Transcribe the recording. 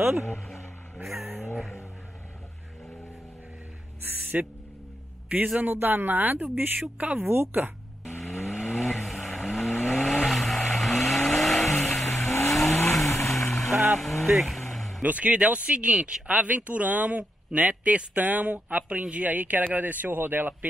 Você pisa no danado, o bicho cavuca. Tá, meus queridos, é o seguinte, aventuramos, né? Testamos, aprendi aí. Quero agradecer o Rodela